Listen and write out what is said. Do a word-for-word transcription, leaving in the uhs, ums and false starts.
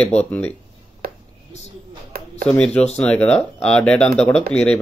అయిపోతుంది. సో మీరు చూస్తున్నారు ఇక్కడ ఆ డేటా అంతా కూడా క్లియర్ అయిపోయింది.